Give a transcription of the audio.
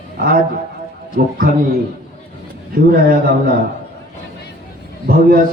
आज मुक्कामी हिवरा या गावला भव्य.